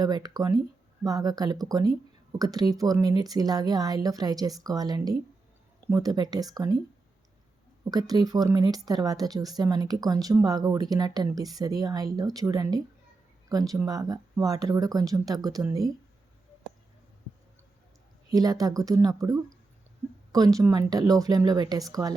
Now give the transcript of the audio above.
పెట్టుకొని బాగా కలుపుకొని ఒక 3-4 మినిట్స్ ఇలాగే ఆయిల్లో ఫ్రై చేసుకోవాలండి. మూత పెట్టేసుకొని ఒక 3-4 మినిట్స్ తర్వాత చూస్తే మనకి కొంచెం బాగా ఉడికినట్టు అనిపిస్తుంది ఆయిల్లో. చూడండి, కొంచెం బాగా వాటర్ కూడా కొంచెం తగ్గుతుంది. ఇలా తగ్గుతున్నప్పుడు కొంచెం మంట లో ఫ్లేమ్లో పెట్టేసుకోవాలి.